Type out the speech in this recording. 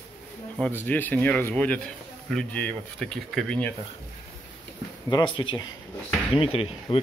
Вот здесь они разводят людей вот в таких кабинетах. Здравствуйте, Дмитрий. Вы